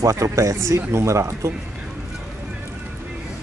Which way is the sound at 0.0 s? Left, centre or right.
Right.